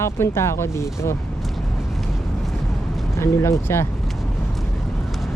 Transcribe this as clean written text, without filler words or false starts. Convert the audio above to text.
Nakapunta ako dito. Ano lang siya.